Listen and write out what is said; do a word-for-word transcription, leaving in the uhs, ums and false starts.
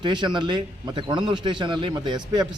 ಸ್ಟೇಷನ್ನಲ್ಲಿ ಮತ್ತು ಕೊಣನೂರು ಸ್ಟೇಷನಲ್ಲಿ ಮತ್ತು S P office.